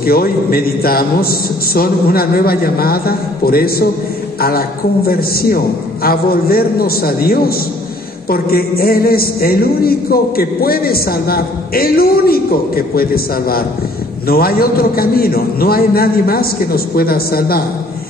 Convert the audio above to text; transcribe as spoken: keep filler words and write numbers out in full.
Que hoy meditamos son una nueva llamada, por eso, a la conversión, a volvernos a Dios, porque Él es el único que puede salvar, el único que puede salvar. No hay otro camino, no hay nadie más que nos pueda salvar.